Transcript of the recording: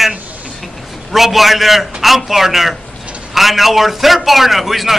Rob Wilder and partner, and our third partner, who is not